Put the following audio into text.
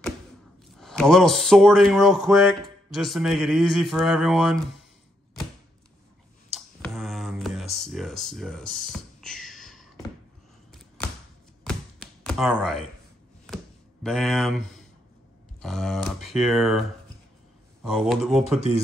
A little sorting real quick, just to make it easy for everyone. Yes, yes, yes. All right. Bam. Up here. Oh, we'll put these.